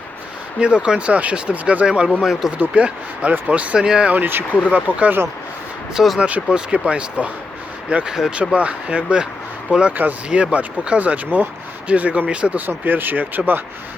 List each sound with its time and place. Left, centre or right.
0.6 s speech: right
2.2 s speech: centre
2.6 s speech: right
3.8 s speech: centre
4.1 s speech: right
5.9 s speech: centre
6.1 s speech: right
12.5 s speech: right